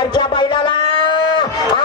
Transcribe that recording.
बैलाला.